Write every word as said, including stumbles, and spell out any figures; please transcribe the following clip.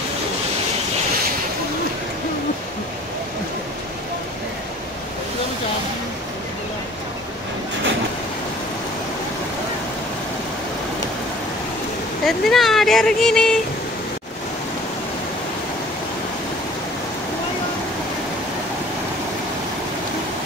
എന്തിനാ ആടി ഇറങ്ങീനെ?